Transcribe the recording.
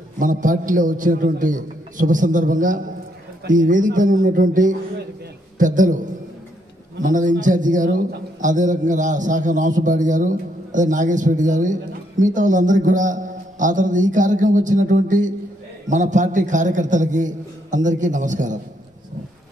మన పార్టీలో వచ్చినటువంటి శుభ సందర్భంగా ఈ వేదిక పైన ఉన్నటువంటి పెద్దలు మండల ఇన్ఛార్జి గారు, అదే రకంగా శాఖ రామసుబ్బారెడ్డి గారు, అదే నాగేశ్వర రెడ్డి గారు, మిగతా వాళ్ళందరికీ కూడా, ఆ తర్వాత ఈ కార్యక్రమం వచ్చినటువంటి మన పార్టీ కార్యకర్తలకి అందరికీ నమస్కారం.